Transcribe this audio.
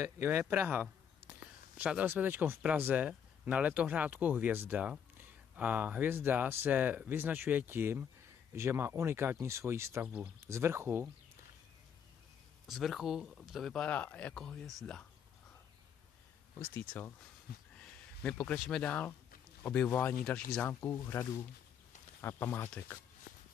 Jo, je Praha. Přátelé, jsme teď v Praze na letohrádku Hvězda a Hvězda se vyznačuje tím, že má unikátní svoji stavbu. Z vrchu to vypadá jako hvězda. Hustý, co? My pokračujeme dál objevování dalších zámků, hradů a památek.